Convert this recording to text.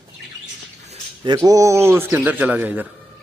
एक वो उसके अंदर चला गया इधर।